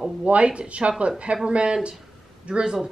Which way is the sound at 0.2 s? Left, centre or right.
Right.